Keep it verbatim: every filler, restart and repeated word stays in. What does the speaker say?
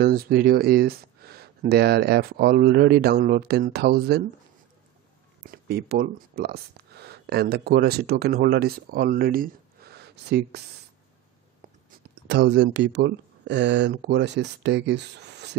Video is their app already download ten thousand people plus, and the Qureshi token holder is already six thousand people, and Qureshi stake is.